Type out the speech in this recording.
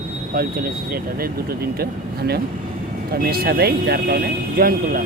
Coil চলে এসেছে এটাতে, দুটো তিনটে এখানেও। তো আমি এর সাথেই যার কারণে জয়েন করলাম।